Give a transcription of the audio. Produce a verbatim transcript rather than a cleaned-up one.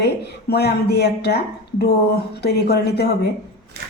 ময়াম দিয়ে একটা ডো তৈরি করে নিতে হবে।